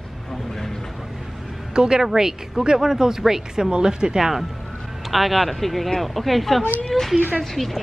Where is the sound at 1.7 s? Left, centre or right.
Right.